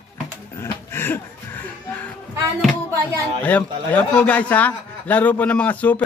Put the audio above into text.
Ano ba yan? Ayan po guys ha. Laro po ng mga super.